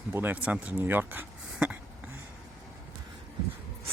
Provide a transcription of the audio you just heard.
Буде як центр Нью-Йорка.